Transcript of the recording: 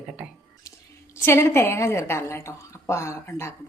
ചിലർ തേങ്ങ ചേർക്കാറില്ല കേട്ടോ അപ്പം ഉണ്ടാക്കുമ്പോൾ.